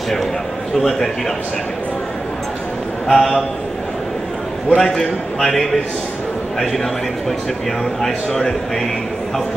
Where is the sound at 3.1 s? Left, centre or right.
Centre.